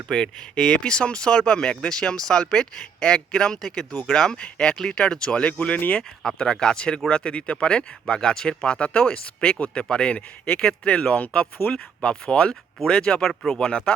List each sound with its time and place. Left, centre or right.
0.1 s speech: centre
6.0 s speech: centre
13.7 s speech: centre